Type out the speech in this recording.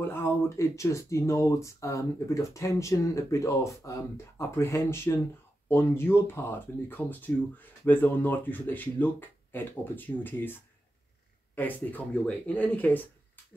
Out. It just denotes a bit of tension, a bit of apprehension on your part when it comes to whether or not you should actually look at opportunities as they come your way. In any case,